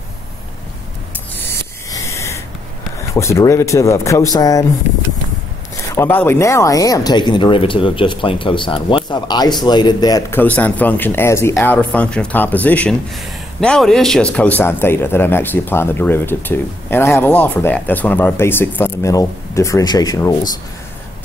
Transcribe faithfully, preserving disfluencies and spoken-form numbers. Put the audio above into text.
What's the derivative of cosine? Oh, and by the way, now I am taking the derivative of just plain cosine. Once I've isolated that cosine function as the outer function of composition, now it is just cosine theta that I'm actually applying the derivative to. And I have a law for that. That's one of our basic fundamental differentiation rules.